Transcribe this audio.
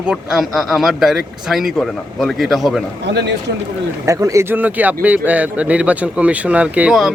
Board আমার direct সাইনই করে না, বলে কি এটা হবে না। এখন এই জন্য কি আপনি নির্বাচন কমিশনারকে? No,